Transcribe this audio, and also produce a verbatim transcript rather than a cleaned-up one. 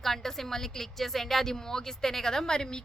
గంట సింబల్ని క్లిక్ చేసేయండి. అది మోగిస్తేనే కదా మరి మీకు.